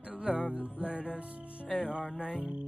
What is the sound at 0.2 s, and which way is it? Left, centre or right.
Music, right.